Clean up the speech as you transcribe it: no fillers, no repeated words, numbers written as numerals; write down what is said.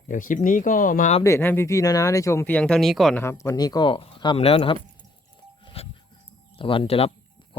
เดี๋ยวคลิปนี้ก็มาอัปเดตให้พี่ๆนะๆได้ชมเพียงเท่านี้ก่อนนะครับ วันนี้ก็ค่ำแล้วนะครับ ตะวันจะรับ